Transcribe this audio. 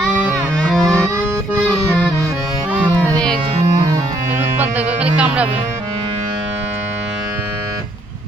আরে একজন উৎপাত দেখো, খালি কামড়াবে।